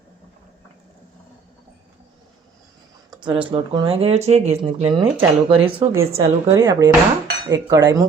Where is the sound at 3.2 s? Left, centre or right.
Centre.